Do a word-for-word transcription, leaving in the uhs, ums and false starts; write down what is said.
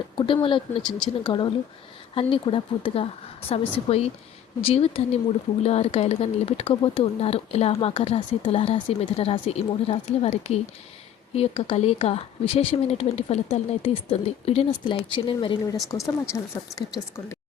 కుటుంబంలో ఉన్న చిన్న చిన్న గొడవలు అన్నీ కూడా పూర్తిగా సమసిపోయి జీవితాన్ని మూడు పువ్వులు ఆరు కాయలుగా నిలబెట్టుకోబోతూ ఉన్నారు. ఇలా మకర రాశి, తులారాశి, మిథున రాశి ఈ మూడు రాశుల వారికి ఈ యొక్క కలయిక విశేషమైనటువంటి ఫలితాలను అయితే ఇస్తుంది. వీడియో నచ్చితే లైక్ చేయండి. మరిన్ని వీడియోస్ కోసం మా ఛానల్ సబ్స్క్రైబ్ చేసుకోండి.